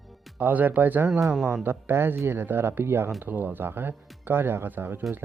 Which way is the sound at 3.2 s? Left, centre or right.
Right.